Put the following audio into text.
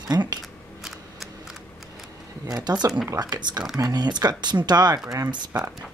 Think. Yeah, it doesn't look like it's got many. It's got some diagrams, but